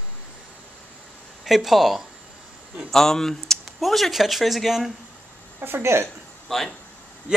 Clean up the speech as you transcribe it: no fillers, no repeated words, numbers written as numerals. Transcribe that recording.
Hey, Paul. What was your catchphrase again? I forget. Mine?